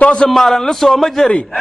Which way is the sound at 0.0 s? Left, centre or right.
Left.